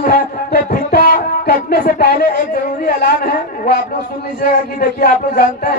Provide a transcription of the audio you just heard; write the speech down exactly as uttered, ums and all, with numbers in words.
है। तो फीता कटने से पहले एक जरूरी ऐलान है, वो आप लोग सुन लीजिएगा कि देखिए आप लोग जानते हैं।